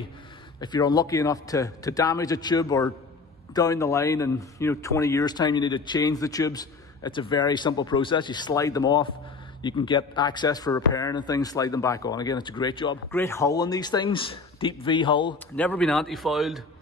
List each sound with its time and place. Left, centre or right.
0.6 s speech: centre
15.5 s speech: centre